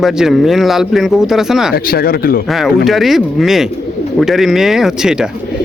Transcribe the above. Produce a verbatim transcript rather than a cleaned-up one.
যে মেন লাল প্লেন কবুতর আছে না, একশো এগারো কিলো। হ্যাঁ, ওইটারই মেয়ে, ওইটারই মেয়ে হচ্ছে এটা।